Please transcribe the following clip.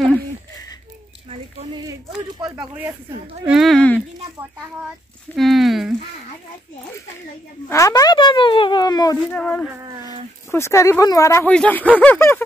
মালিকনী এইটো কল বাগৰি আছেচোন। খোজকাঢ়িব নোৱাৰা হৈ যাম।